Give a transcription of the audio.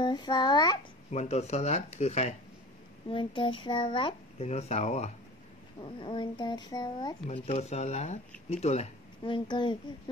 ซอรัส มอนโตซอรัสคือใคร มอนโตซอรัส ไดโนเสาร์เหรอ มอนโตซอรัส มอนโตซอรัสนี่ตัวอะไร มันก็